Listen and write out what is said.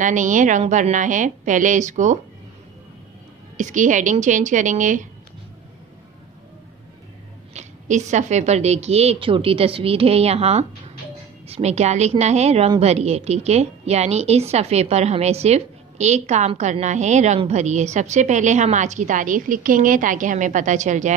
नहीं है, रंग भरना है। पहले इसको इसकी हेडिंग चेंज करेंगे। इस सफ़े पर देखिए एक छोटी तस्वीर है, यहाँ इसमें क्या लिखना है, रंग भरिए। ठीक है, यानी इस सफ़े पर हमें सिर्फ एक काम करना है, रंग भरिए। सबसे पहले हम आज की तारीख लिखेंगे ताकि हमें पता चल जाए।